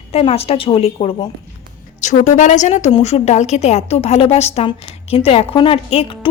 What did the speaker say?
তাই মাছটা ঝোলই করব। ছোটোবেলায় জানো তো মুসুর ডাল খেতে এত ভালোবাসতাম, কিন্তু এখন আর একটু।